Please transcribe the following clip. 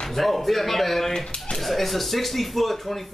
Oh, yeah, my bad. It's a 60 foot, 20 foot.